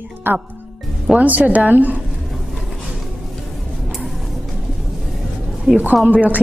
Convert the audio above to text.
up. Once you're done, you comb your